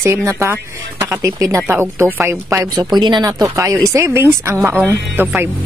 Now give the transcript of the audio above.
Save na ta, nakatipid na ta og 255. So pwede na nato kayo i-savings ang maong 255.